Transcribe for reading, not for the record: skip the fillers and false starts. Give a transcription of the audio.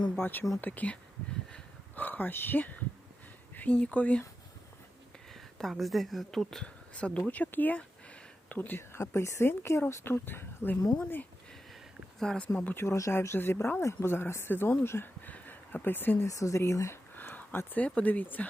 Ми бачимо такі хащі фінікові. Так, тут садочок є, тут апельсинки ростуть, лимони. Зараз, мабуть, урожай вже зібрали, бо зараз сезон вже, апельсини созріли. А це, подивіться,